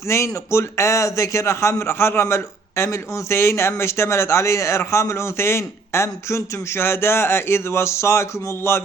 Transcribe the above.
Kul e zekere harramel emil unseyin emme iştemelet aleyhi erhamul unseyin em kuntum şuhedâe iz vassakumullah.